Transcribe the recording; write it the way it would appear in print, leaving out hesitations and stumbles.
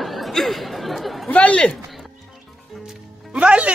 Mvalli. Mvalli.